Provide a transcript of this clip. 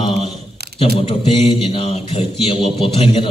Cho một trò bê thì nó khởi chia của bộ phận.